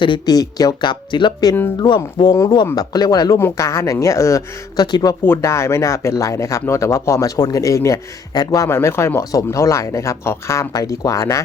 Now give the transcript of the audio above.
ถิติเกี่ยวกับศิลปินร่วมวงร่วมแบบเขาเรียกว่าอะไรร่วมวงการอย่างเงี้ยก็คิดว่าพูดได้ไม่น่าเป็นไรนะครับเนอะแต่ว่าพอมาชนกันเองเนี่ยแอดว่ามันไม่ค่อยเหมาะสมเท่าไหร่นะครับขอข้ามไปดีกว่านะ